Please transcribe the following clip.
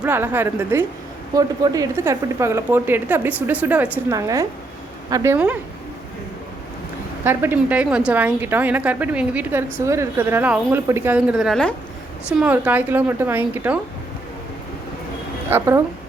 அழகாக இருந்தது. போட்டு போட்டு எடுத்து கருப்பட்டி பாகில் போட்டு எடுத்து அப்படியே சுட சுட வச்சுருந்தாங்க. அப்படியே கருப்பட்டி மிட்டாயும் கொஞ்சம் வாங்கிக்கிட்டோம். ஏன்னா கருப்பட்டி எங்கள் வீட்டுக்காருக்கு சுகர் இருக்கிறதுனால அவங்களுக்கு பிடிக்காதுங்கிறதுனால சும்மா ஒரு 1/4 கிலோ மட்டும் வாங்கிக்கிட்டோம். அப்புறம்.